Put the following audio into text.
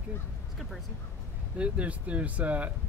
Good. He's a good person. There's.